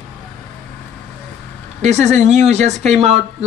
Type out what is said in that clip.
This is a news just came out.